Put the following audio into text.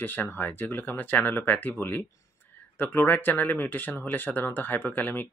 হয়, যেগুলোকে আমরা চ্যানেলোপ্যাথি বলি। তো ক্লোরাইড চ্যানেলে মিউটেশন হলে সাধারণত হাইপোক্যালেমিক